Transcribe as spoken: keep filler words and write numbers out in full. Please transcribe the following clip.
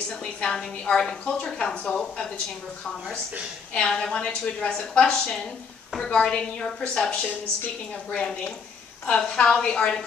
Recently founding the Art and Culture Council of the Chamber of Commerce, and I wanted to address a question regarding your perception, speaking of branding, of how the Art and